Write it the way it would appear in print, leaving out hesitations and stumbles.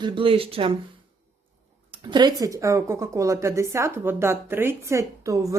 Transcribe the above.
Ближче 30, Кока-Кола 50, вода 30, то.